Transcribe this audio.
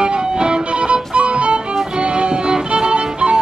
(no speech)